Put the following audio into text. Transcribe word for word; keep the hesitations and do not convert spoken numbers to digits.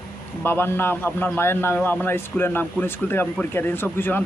বাবার নাম, আপনার মায়ের নাম এবং আপনার স্কুলের নাম, কোন স্কুল থেকে আপনি পরীক্ষা দিন, সব কিছু।